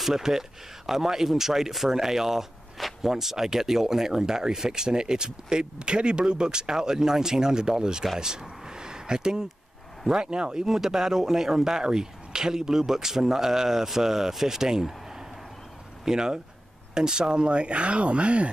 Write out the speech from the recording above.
Flip it. I might even trade it for an AR once I get the alternator and battery fixed in it. Kelley Blue Book's out at $1,900, guys. I think right now, even with the bad alternator and battery, Kelley Blue Book's for 15. You know? And so I'm like, oh man.